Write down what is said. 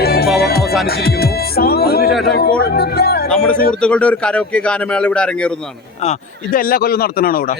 അവസാനിച്ചിരിക്കുന്നു. അതിനുശേഷം ഇപ്പോൾ നമ്മുടെ സുഹൃത്തുക്കളുടെ ഒരു കരോക്കെ ഗാനമേള ഇവിടെ അരങ്ങേറുന്നതാണ്. ഇത് എല്ലാ കൊല്ലവും നടത്തണോ ഇവിടെ?